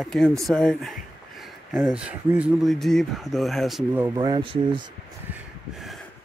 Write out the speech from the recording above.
Back end site, and it's reasonably deep, though it has some low branches.